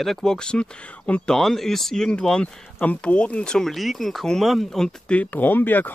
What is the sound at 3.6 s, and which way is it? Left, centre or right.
Speech, centre.